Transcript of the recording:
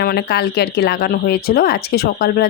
মানে কালকে আর কি লাগানো হয়েছিল। আজকে সকালবেলা।